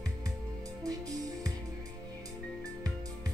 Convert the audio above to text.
I keep remembering you.